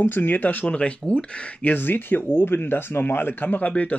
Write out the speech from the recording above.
Funktioniert das schon recht gut. Ihr seht hier oben das normale Kamerabild. Das